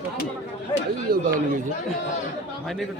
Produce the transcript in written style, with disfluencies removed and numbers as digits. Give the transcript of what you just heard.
এই ওই পালা নিয়ে গেছে।